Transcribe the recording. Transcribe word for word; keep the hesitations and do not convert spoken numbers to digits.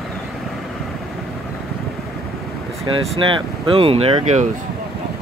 It's gonna snap. Boom, there it goes.